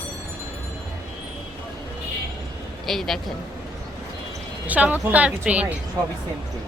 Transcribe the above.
এই দেখেন, চমৎকার প্রিন্ট। সবই সেম।